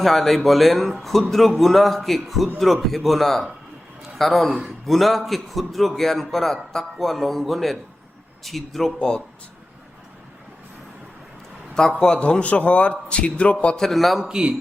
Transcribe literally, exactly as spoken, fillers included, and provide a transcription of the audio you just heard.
আলাইহি বলেন, ক্ষুদ্র গুনাহকে ক্ষুদ্র ভেবো না, কারণ গুনাহকে ক্ষুদ্র জ্ঞান করা তাকওয়া লঙ্ঘনের ছিদ্রপথ। তাকওয়া ধ্বংস হওয়ার ছিদ্র পথের নাম কি?